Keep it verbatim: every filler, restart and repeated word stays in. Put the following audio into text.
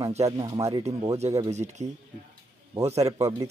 पंचायत में हमारी टीम बहुत जगह विजिट की, बहुत सारे पब्लिक।